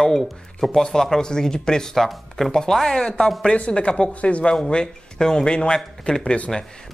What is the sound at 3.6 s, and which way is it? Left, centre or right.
Speech, left.